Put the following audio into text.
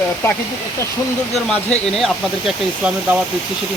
প্রাকৃতিক একটা সৌন্দর্যের মাঝে এনে আপনাদেরকে একটা ইসলামের দাওয়াত দিচ্ছি, সেটি।